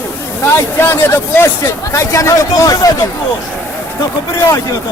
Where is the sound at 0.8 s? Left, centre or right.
Left.